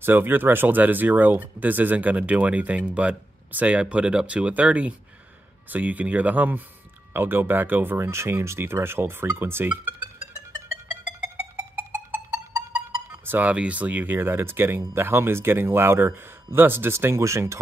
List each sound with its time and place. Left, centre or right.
0.0 s speech: right
10.9 s music: right
13.2 s a sound: right
13.5 s speech: centre; by 17.6 s right